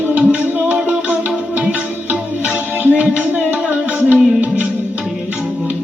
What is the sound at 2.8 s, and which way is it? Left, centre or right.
Music, right.